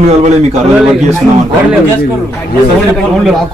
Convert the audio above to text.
కలవలే మీకు ఆ రోజు ఎవరికి చేస్తున్నాం.